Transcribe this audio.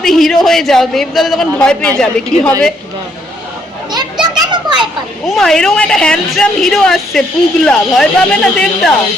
Hero হয়ে যাও, দেবদা তখন ভয় পেয়ে যাবে, কি হবে? দেবদা কেন ভয় পাবে? উমা, এরকম একটা হ্যান্ডসাম হিরো আসছে, পুগলা, ভয় পাবে না দেবদা?